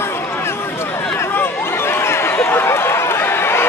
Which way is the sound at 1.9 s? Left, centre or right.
Left.